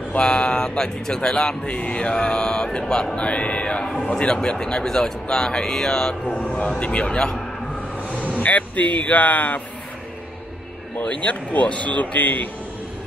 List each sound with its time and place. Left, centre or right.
0.2 s a man's voice: left
1.8 s a man's voice: left; by 6.1 s centre
6.2 s a man's voice: left
8.4 s speech: left
11.0 s a man's voice: left